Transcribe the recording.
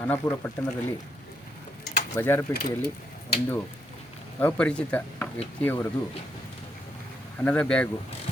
ಖಾನಾಪುರ ಪಟ್ಟಣದಲ್ಲಿ ಬಜಾರಪೇಟೆಯಲ್ಲಿ ಒಂದು ಅಪರಿಚಿತ ವ್ಯಕ್ತಿಯವರದು ಹಣದ ಬ್ಯಾಗು.